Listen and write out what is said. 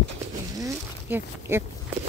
Here, here, here.